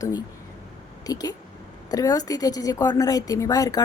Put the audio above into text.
तुम्ही. ठीक आहे, तर व्यवस्थित याचे जे कॉर्नर आहेत ते मी बाहेर काढ.